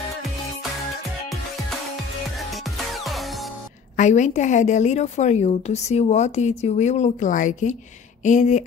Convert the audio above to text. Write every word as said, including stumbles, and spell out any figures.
I went ahead a little for you to see what it will look like, and